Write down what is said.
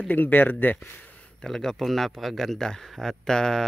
Berde. Talaga pong napakaganda. At